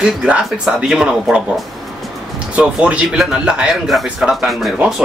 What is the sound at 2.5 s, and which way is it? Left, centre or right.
Speech, centre.